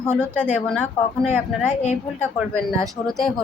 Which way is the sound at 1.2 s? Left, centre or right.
Centre.